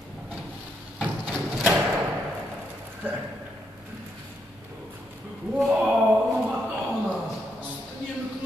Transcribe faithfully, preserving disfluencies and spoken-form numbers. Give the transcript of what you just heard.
Wow, Madonna!